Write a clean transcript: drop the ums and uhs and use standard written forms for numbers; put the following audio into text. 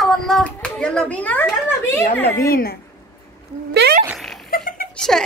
والله. يلا بينا. يلا بينا. يلا بينا.